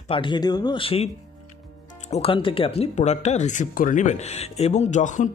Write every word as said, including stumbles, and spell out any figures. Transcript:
পাঠিয়ে দেবো, সেই ওখান থেকে আপনি প্রোডাক্টটা রিসিভ করে নেবেন। এবং যখন